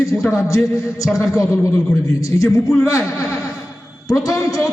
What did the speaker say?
গোটা রাজ্যে সরকারকে অদল বদল করে দিয়েছে। এই যে মুকুল রায় প্রথম।